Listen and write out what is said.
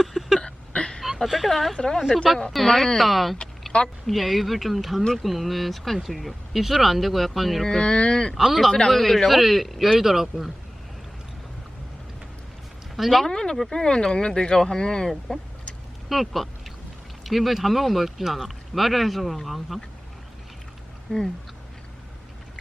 어떻게 하나 들어가면 됐지 수박 뭐. 맛있다. 이제 입을 좀 다물고 먹는 습관이 들려. 입술을 안 대고 약간 이렇게 아무도 안 입술이 안 보이게 묻으려고? 입술을 열더라고. 아니? 나 한 번도 그렇게 먹은 적 없는데 이거 한 번 먹고? 그러니까 입을 다물고 먹진 않아. 말을 해서 그런가 항상. 응.